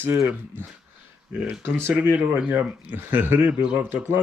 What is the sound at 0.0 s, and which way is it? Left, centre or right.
Speech, right.